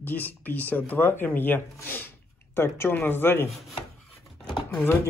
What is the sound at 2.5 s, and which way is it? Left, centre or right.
Speech, left.